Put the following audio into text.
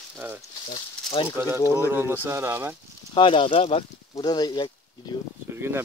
Evet. Bak, aynı O kadar kökün tohumunu doğru olmasına rağmen hala da bak burada da gidiyor. Sürgünden.